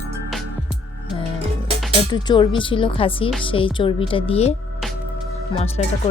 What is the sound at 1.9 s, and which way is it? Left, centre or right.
Speech, centre.